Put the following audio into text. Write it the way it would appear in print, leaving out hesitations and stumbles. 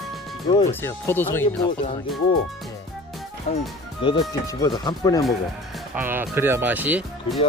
이거 보세요. 포도송입니다. 한 개 먹어서 안 포도송. 되고 예. 한 너댓 개 집어서 한 번에 먹어. 아, 그래야 맛이? 그래야.